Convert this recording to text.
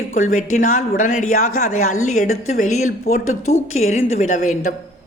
வெட்டினால் உடனடியாக அதை அள்ளி எடுத்து வெளியில் போட்டு தூக்கி எறிந்து விட வேண்டும்.